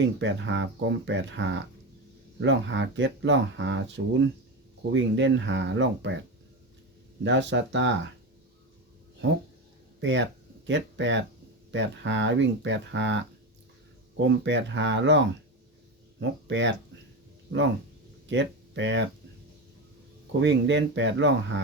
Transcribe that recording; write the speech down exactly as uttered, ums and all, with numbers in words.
วิ่งแปดหากลมแปดหา ล่องหาเก็ดล่องหาศูนย์คู่วิ่งเด่นหาล่องแปด ดาวสตาร์ หก แปดเจ็ดแปดแปดหาวิ่งแปดหา กลมแปดหาล่อง หกแปด ล่องเจ็ดแปด คู่วิ่งเด่นแปดล่องหา